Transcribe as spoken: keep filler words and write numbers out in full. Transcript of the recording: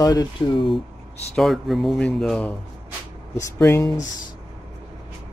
Decided to start removing the, the springs.